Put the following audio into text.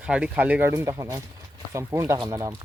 खाडी खाली काढून टाकणार, संपवून टाकणार.